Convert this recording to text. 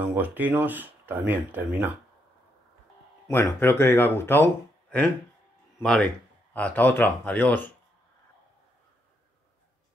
Langostinos también terminado. Bueno, espero que os haya gustado, ¿eh? Vale, hasta otra. Adiós.